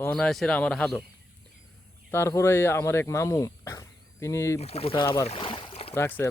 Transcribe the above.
তখন এসে আমার হাদো। তারপরে আমার এক মামু, তিনি পুকুরটা আবার রাখছে।